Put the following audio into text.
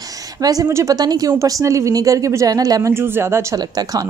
वैसे मुझे पता नहीं क्यों पर्सनली विनेगर के बजाय ना लेमन जूस ज़्यादा अच्छा लगता है खाना।